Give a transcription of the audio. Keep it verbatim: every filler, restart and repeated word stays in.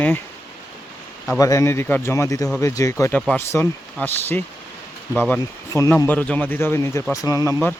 আবার NID card জমা দিতে হবে, যে কয়টা পার্সন আসছি, বাবার ফোন নাম্বারও জমা দিতে হবে, নিজের পার্সোনাল নাম্বার।